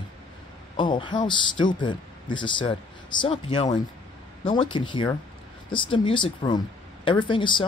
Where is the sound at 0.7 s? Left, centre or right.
Centre.